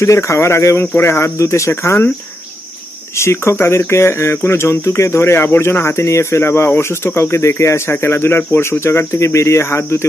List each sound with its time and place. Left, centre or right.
0.0 s speech: left
3.2 s speech: left